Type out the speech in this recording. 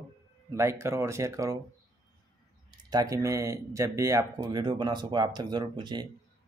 Like करो और share करो, ताकि मैं जब भी आपको वीडियो बना सकूँ आप तक ज़रूर पहुँचे।